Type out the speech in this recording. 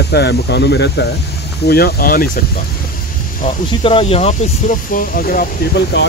रहता है, मकानों में रहता है, वो यहाँ आ नहीं सकता। उसी तरह यहाँ पे सिर्फ अगर आप केबल कार।